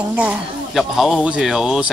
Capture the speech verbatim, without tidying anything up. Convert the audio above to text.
嘅。入口好似好食。